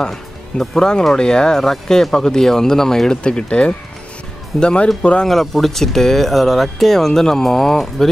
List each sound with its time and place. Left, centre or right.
0.0 s speech: centre
5.2 s speech: centre